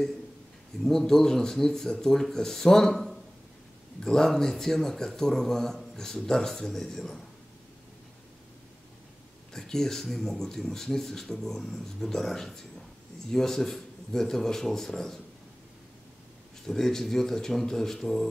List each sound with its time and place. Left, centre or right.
0.8 s speech: centre
9.5 s a man's voice: centre
16.6 s speech: centre